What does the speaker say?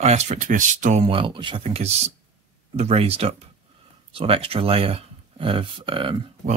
I asked for it to be a Stormwelt, which I think is the raised up sort of extra layer of